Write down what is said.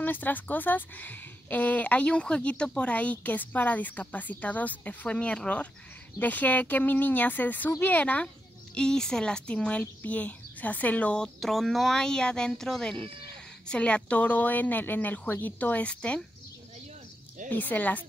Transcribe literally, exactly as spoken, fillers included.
Nuestras cosas. Eh, hay un jueguito por ahí que es para discapacitados, eh, fue mi error. Dejé que mi niña se subiera y se lastimó el pie. O sea, se lo tronó ahí adentro del... Se le atoró en el, en el jueguito este y se lastimó.